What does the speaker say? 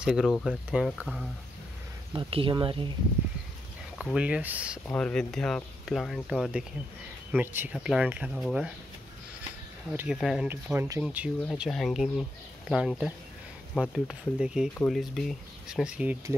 से ग्रो करते हैं कहाँ। बाकी हमारे कोलियस और विद्या प्लांट, और देखिए मिर्ची का प्लांट लगा हुआ है। और ये वॉन्डरिंग ज्यू है जो हैंगिंग प्लांट है, बहुत ब्यूटीफुल। देखिए कोलियस भी इसमें सीड।